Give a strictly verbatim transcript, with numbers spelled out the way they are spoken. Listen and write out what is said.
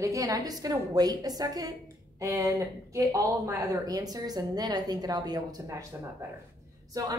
But again, I'm just gonna wait a second and get all of my other answers, and then I think that I'll be able to match them up better. So I'm